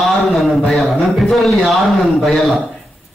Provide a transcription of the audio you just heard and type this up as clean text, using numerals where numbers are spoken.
ಯಾರು ನನ್ನ ಬಯಲ್ಲ, ನನ್ನ ಪಿಕ್ಚರಲ್ಲಿ ಯಾರು ನನ್ನ ಬಯಲ್ಲ.